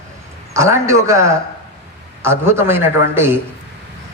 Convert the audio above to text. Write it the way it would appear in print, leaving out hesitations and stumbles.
అలాంటి ఒక అద్భుతమైనటువంటి.